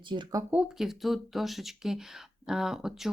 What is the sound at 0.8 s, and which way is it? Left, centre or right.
A woman's voice, centre.